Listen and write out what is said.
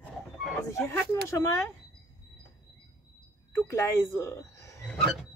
Also hier hatten wir schon mal Douglasie.